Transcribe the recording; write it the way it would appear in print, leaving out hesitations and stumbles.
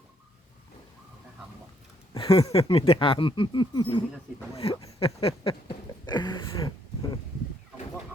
มีแต่หำ ลิขสิทธิ์ด้วยคำว่า